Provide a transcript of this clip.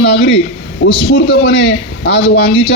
नागरिक उत्स्फूर्तपणे आज वांगीच्या.